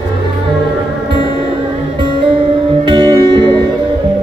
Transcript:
(no speech)